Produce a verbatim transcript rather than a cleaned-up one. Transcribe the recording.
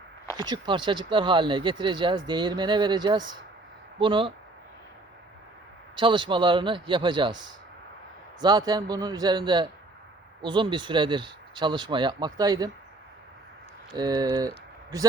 Küçük parçacıklar haline getireceğiz. Değirmene vereceğiz. Bunu çalışmalarını yapacağız. Zaten bunun üzerinde uzun bir süredir çalışma yapmaktaydım. Ee, güzel.